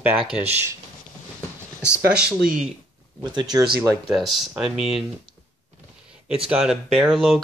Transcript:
Bakish, especially with a jersey like this. I mean, it's got a bear logo.